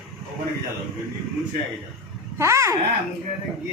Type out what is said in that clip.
ওখানে গেছিলাম, মুন্সিয়া গেছিলাম। হ্যাঁ। হ্যাঁ, মুন্সিয়াতে গিয়ে।